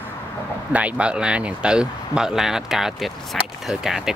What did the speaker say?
ដៃបើកឡានយ៉ាងទៅបើកឡានអត់កើតទៀតស្អែកទៅធ្វើការទៀត។